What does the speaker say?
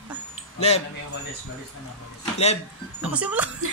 Leb. Walis, walis na walis. Leb. Kasi wala.